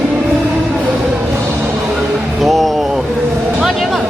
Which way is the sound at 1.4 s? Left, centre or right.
Right.